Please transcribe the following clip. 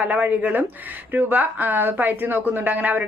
പല വഴികളും രൂപ പയറ്റി നോക്കുന്നുണ്ട്. അങ്ങനെ അവരുടെ